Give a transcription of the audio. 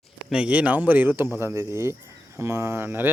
இன்றைக்கி நவம்பர் 29ஆம் தேதி நம்ம நிறைய.